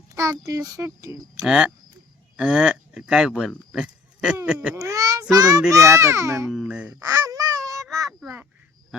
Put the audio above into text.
त्यातनं सुटली. काय पण सोडून दिली हातात. नाही बाबा.